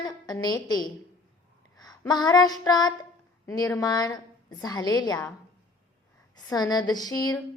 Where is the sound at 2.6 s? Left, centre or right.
Centre.